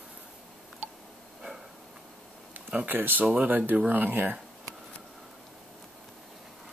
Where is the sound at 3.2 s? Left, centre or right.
Right.